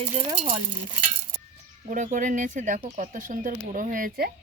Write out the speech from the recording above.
দেবে হরলিক্স। গুঁড়ো করে নিয়েছে, দেখো কত সুন্দর গুঁড়ো হয়েছে।